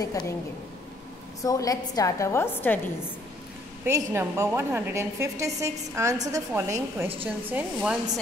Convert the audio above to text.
करेंगे। So let's start our studies. Page number 156. Answer the following questions in one.